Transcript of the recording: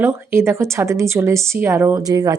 এই দেখো ছাদে নিয়ে চলে এসেছি আরও যে গাছ।